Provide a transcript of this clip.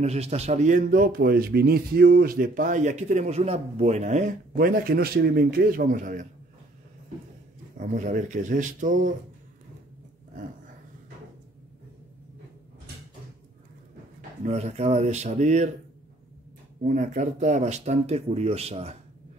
Nos está saliendo, pues Vinicius, Depay, y aquí tenemos una buena, ¿eh? Buena que no sé bien qué es, vamos a ver. Vamos a ver qué es esto. Nos acaba de salir una carta bastante curiosa.